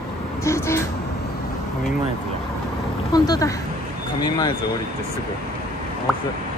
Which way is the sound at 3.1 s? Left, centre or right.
Centre.